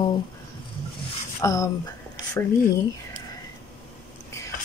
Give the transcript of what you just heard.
For me,